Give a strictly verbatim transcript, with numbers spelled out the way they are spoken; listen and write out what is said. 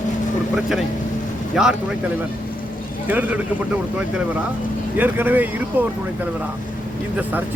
ஒரு பிரச்சனை, யார் துணைத் தலைவர்? தேர்ந்தெடுக்கப்பட்ட ஒரு துணைத் தலைவரா, ஏற்கனவே இருப்பவர் துணைத் தலைவரா? இந்த சர்ச்சை.